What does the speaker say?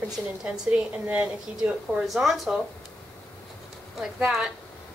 In intensity, and then if you do it horizontal, like that,